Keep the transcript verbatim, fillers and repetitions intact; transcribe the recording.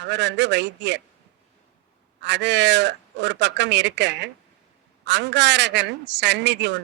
அவர் வந்து வைத்தியர். அது ஒரு பக்கம் இருக்க, அங்காரகன் சந்நிதி ஒன்று.